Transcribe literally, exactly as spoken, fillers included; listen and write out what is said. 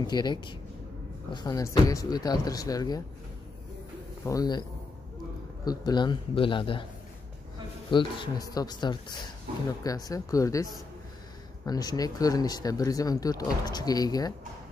Kerak. Boshqa narsaga, shu o'taltirishlarga полный pult bilan bo'ladi. Pult, stop start knopkasi ko'rdingiz. Mana shunday ko'rinishda bir yuz o'n to'rt ot kuchiga ega.